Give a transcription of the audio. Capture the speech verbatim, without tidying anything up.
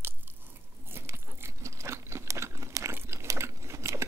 (no speech)